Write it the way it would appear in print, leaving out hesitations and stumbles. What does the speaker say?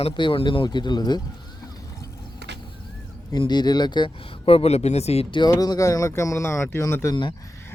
ഇപ്പോൾ ഈ വണ്ടി നോക്കിയിട്ടുള്ളത്. ഇൻറ്റീരിയലൊക്കെ കുഴപ്പമില്ല. പിന്നെ സീറ്റ് കവർ കാര്യങ്ങളൊക്കെ നമ്മൾ നാട്ടിൽ വന്നിട്ട് തന്നെ.